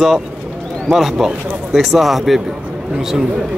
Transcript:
مرحبا، يعطيك الصحة حبيبي.